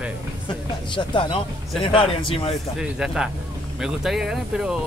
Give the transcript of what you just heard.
Ya está, ¿no? Tenés varias encima de esta. Sí, ya está. Me gustaría ganar, pero.